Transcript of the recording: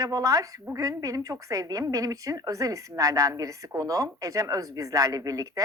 Merhabalar. Bugün benim çok sevdiğim, benim için özel isimlerden birisi konuğum. Ecem Öz bizlerle birlikte.